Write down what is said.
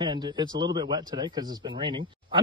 And it's a little bit wet today because it's been raining. I'm